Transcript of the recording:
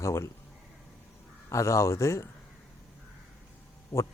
தகவல். அதாவது.